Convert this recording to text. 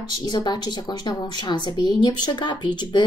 I zobaczyć jakąś nową szansę, by jej nie przegapić, by